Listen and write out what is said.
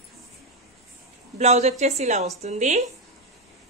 Blouse వచ్చేసి ఇలా వస్తుంది.